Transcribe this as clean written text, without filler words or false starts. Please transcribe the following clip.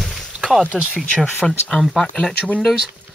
The car does feature front and back electric windows.